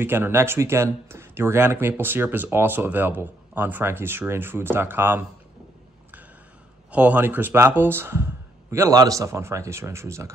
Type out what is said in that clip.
Weekend or next weekend. The organic maple syrup is also available on frankiesfreerangefoods.com. Whole Honey Crisp Apples. We got a lot of stuff on frankiesfreerangefoods.com.